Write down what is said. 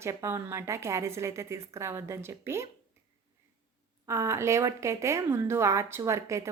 చెప్పామన్నమాట, క్యారేజీలు అయితే తీసుకురావద్దని చెప్పి. లేఅవుట్కి అయితే ముందు ఆర్చ్ వర్క్ అయితే.